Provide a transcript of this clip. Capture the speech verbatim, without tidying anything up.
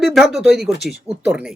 বিভ্রান্ত তৈরি করছিস? উত্তর নেই।